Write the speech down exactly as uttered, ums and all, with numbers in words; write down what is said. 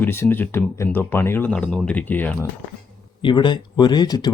കുരിശിന് ചുറ്റും എന്തോ പണികൾ നടന്നുകൊണ്ടിരിക്കുകയാണ്. ഇവിടെ ഒരേ ചുറ്റു.